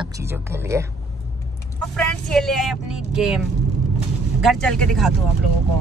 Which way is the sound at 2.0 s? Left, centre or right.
Centre.